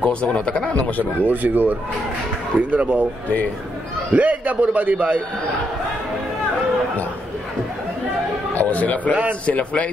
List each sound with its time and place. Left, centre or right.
0.0 s a man's voice: centre
1.2 s a man's voice: right
4.1 s a man's voice: right
8.5 s a man's voice: left